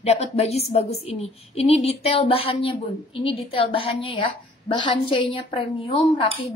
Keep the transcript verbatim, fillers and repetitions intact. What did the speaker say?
Dapat baju sebagus ini. Ini detail bahannya, Bun. Ini detail bahannya ya. Bahan C-nya premium, rapih.